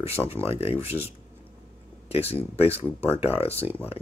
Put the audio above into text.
Or something like that. He was just basically burnt out, it seemed like.